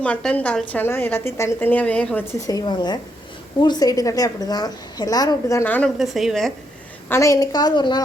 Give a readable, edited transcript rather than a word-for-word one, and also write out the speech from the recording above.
Mutton தால்ச்சானா எல்லாத்தையும் தனித்தனியாக வேக வச்சு செய்வாங்க. ஊர் சைடுகளே அப்படி தான், எல்லோரும் அப்படி தான், நானும் அப்படி தான் செய்வேன். ஆனால் என்றைக்காவது ஒரு நாள்.